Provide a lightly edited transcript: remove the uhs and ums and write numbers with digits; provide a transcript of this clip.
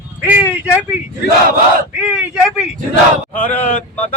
BJP Zindabad, BJP. Bharat Mata.